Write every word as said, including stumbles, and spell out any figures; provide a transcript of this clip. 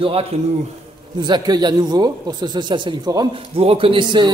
D'Oracle nous, nous accueille à nouveau pour ce Social Selling Forum. Vous reconnaissez